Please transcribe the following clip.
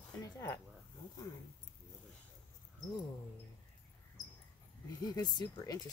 Open it up. Hold on. Ooh. Super interesting.